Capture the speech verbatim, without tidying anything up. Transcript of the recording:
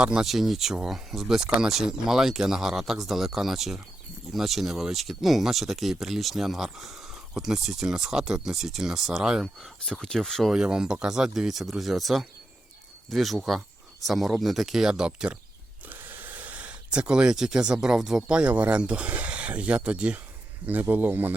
Наче нічого. Зблизька наче маленький ангар, а так здалека наче, наче невеличкий. Ну, наче такий приличний ангар. Относительно з хати, относительно з сараєм. Все хотів, що я вам показати. Дивіться, друзі, оце движуха. Саморобний такий адаптер. Це коли я тільки забрав два пая в оренду, я тоді не було в мене.